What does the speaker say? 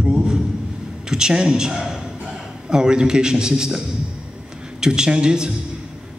To change our education system, to change it.